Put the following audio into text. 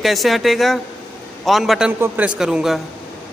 कैसे हटेगा? On button को प्रेस करूंगा।